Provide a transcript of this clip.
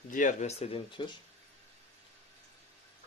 Diğer beslediğim tür.